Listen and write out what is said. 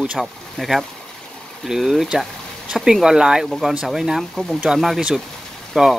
Shop นะครับ หรือจะช้อปปิ้งออนไลน์อุปกรณ์สระว่ายน้ำครบวงจรมากที่สุด ก็